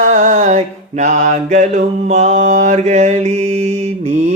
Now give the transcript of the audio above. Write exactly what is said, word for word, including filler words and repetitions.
நாங்களும் மார்கழி. நீ.